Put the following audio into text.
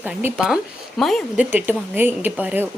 கண்டிப்பாக மாயா வந்து திட்டுவாங்க. இங்கே பாரு,